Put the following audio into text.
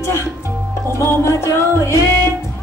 자, 어마어마하죠? 예.